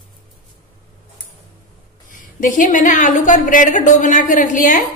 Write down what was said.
देखिए मैंने आलू का और ब्रेड का डो बना के रख लिया है।